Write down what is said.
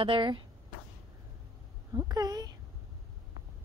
Other. Okay.